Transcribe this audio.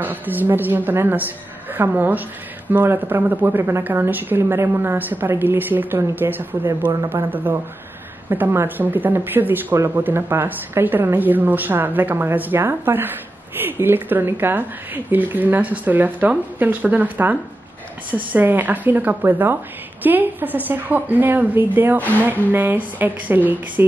Αυτές τις μέρες γινόταν ένας χαμός με όλα τα πράγματα που έπρεπε να κανονίσω και όλη μέρα ήμουνα σε παραγγελίες ηλεκτρονικές, αφού δεν μπορώ να πάω να τα δω με τα μάτια μου και ήταν πιο δύσκολο από ότι να πας. Καλύτερα να γυρνούσα 10 μαγαζιά παρά ηλεκτρονικά, ειλικρινά σας το λέω αυτό. Τέλος πάντων, αυτά. Σας αφήνω κάπου εδώ και θα σας έχω νέο βίντεο με νέες εξελίξεις.